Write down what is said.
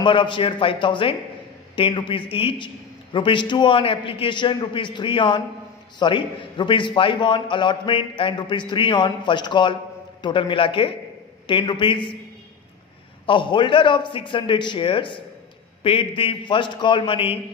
Number of share 5,000, 10 rupees each, rupees 2 on application, rupees 3 on, sorry, rupees 5 on allotment and rupees 3 on first call. Total मिला के 10 rupees. A holder of 600 shares paid the first call money.